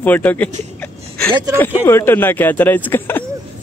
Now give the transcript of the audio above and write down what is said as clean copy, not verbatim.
Photo के photo ना खींच रहा इसका।